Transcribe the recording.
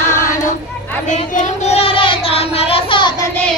அப்படி திரும்புறாரே தாமரசா தன்னே.